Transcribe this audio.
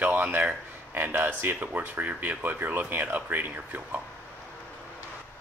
Go on there and see if it works for your vehicle if you're looking at upgrading your fuel pump.